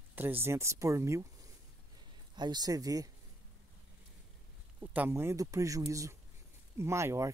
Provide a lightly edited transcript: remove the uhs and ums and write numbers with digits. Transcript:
300 por 1000. Aí você vê o tamanho do prejuízo maior.